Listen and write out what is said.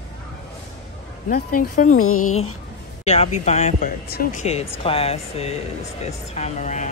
Nothing for me. Yeah, I'll be buying for two kids' classes this time around.